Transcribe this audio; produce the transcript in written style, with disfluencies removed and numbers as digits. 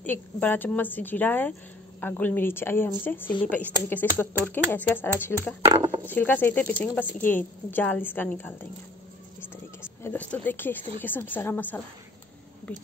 एक बड़ा चम्मच जीरा है और गोल मिर्च। आइए हम इसे सिल्ली पर इस तरीके से इसको तोड़ के इसका सारा छिलका सही पीसेंगे, बस ये जाल इसका निकाल देंगे इस तरीके से। दोस्तों देखिए इस तरीके से हम सारा मसाला।